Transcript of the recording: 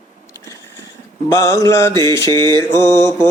বাংলাদেশের।